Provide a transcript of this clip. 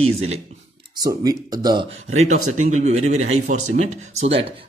Easily. So the rate of setting will be very, very high for cement, so that